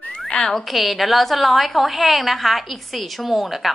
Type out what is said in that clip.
โอเค เดี๋ยวเราจะรอให้เขาแห้งนะคะ อีก 4 ชั่วโมงเดี๋ยวกลับ